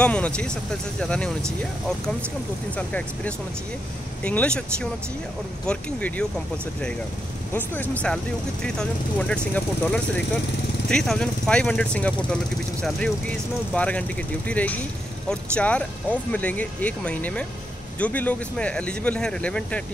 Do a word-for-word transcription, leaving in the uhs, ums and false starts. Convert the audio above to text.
कम होना चाहिए, सत्तर से ज़्यादा नहीं होना चाहिए और कम से कम दो तीन साल का एक्सपीरियंस होना चाहिए, इंग्लिश अच्छी होना चाहिए और working video compulsory रहेगा। दोस्तों इसमें सैलरी होगी three thousand two hundred Singapore dollar से लेकर three thousand five hundred Singapore dollar के बीच में सैलरी होगी। इसमें बारह घंटे की ड्यूटी रहेगी और चार ऑफ मिलेंगे एक महीने में। जो भी लोग इसमें एलिजिबल हैं, रिलेवेंट है।